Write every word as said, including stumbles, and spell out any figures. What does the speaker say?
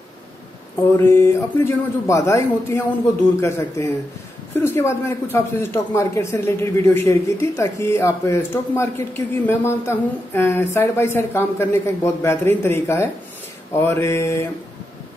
और अपने जीवन में जो बाधाएं होती हैं उनको दूर कर सकते हैं। फिर उसके बाद मैंने कुछ आपसे स्टॉक मार्केट से related video share की थी ताकि आप स्टॉक मार्केट, क्योंकि मैं मानता हूँ side by side काम करने का एक बहुत बेहतरीन तरीका है और।